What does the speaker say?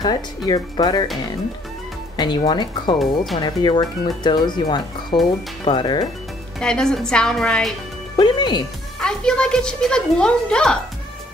Put your butter in, and you want it cold. Whenever you're working with doughs, you want cold butter. That doesn't sound right. What do you mean? I feel like it should be warmed up.